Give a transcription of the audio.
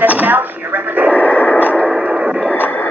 That Balgier represents.